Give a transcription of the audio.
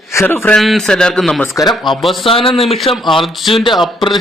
Hello friends, എല്ലാവർക്കും നമസ്കാരം. അവസാന നിമിഷം അർജുന്റെ.